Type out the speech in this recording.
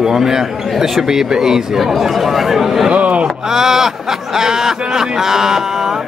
One, yeah. This should be a bit easier. Oh.